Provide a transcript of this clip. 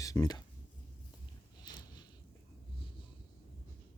있습니다.